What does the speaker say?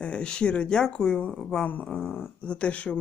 Щиро дякую вам за те, що.